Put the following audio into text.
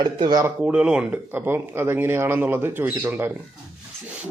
അടുത്ത് വേറെ കൂടുകളും ഉണ്ട്. അപ്പം അതെങ്ങനെയാണെന്നുള്ളത് ചോദിച്ചിട്ടുണ്ടായിരുന്നു.